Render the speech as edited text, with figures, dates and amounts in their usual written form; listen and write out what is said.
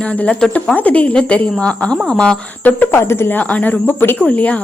நான் அதெல்லாம் தொட்டு பார்த்ததே இல்லை தெரியுமா? ஆமா ஆமா தொட்டு பார்த்ததில்ல, ஆனா ரொம்ப பிடிக்கும் இல்லையா?